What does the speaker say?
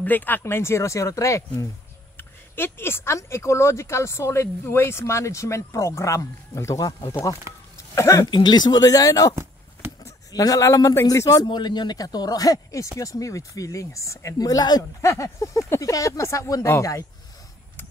Republic Act 9003. It is an ecological solid waste management program. Alto ka, alto ka. English mo na dyan, oh. Nangalalaman ta English mo. Small nyo ni Katuro. Excuse me with feelings and emotion. Ti kayat na sawen dayjay.